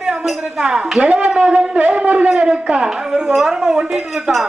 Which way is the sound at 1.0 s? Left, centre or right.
Right.